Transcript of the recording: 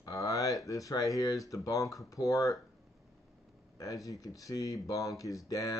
Alright, this right here is the Bonk report. As you can see, Bonk is down.